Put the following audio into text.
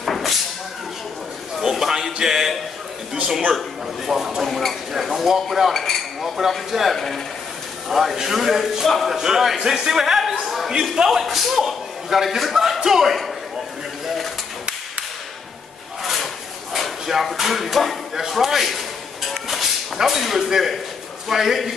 Walk behind your jab and do some work. Walk to him without the jab. Don't walk without it. Don't walk without the jab, man. All right, shoot it. That's right. See what happens? You throw it. Come on. You gotta give it back to him. It's your opportunity, baby. That's right. I'm telling you it's there. That's why I hit you.